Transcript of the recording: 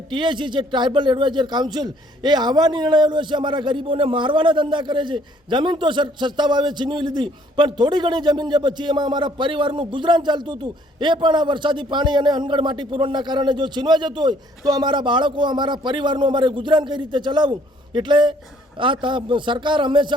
ટીએસી છે, tribal adviser council, એ આવા નિર્ણયો લે છે, અમારા ગરીબોને મારવાના ધંધા કરે છે. જમીન તો સસ્તા ભાવે છીનવી લીધી, પણ થોડી ઘણી જમીન જે બચી એમાં અમારા પરિવારનું ગુજરાન ચાલતું હતું, એ પણ આ વરસાદી પાણી અને અનગઢ માટી પૂરણના કારણે જો છીનવાઈ જતું હોય તો અમારા બાળકો, અમારા પરિવારનું અમારે ગુજરાન કઈ રીતે ચલાવવું? એટલે આ સરકાર હંમેશા.